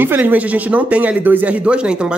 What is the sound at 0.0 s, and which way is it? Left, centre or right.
Speech, right.